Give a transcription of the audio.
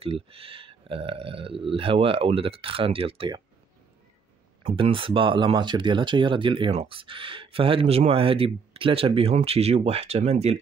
الهواء ولا داك الدخان ديال الطياب. بالنسبة la matière ديالها حتى هي راه ديال inox. فهاد المجموعة هادي بثلاثة بهم تيجيو بواحد الثمن ديال.